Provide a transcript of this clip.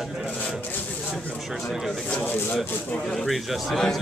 And I'm sure it's going to take a while to readjust to that.